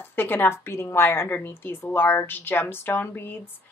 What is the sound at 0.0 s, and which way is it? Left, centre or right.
A woman's voice, left.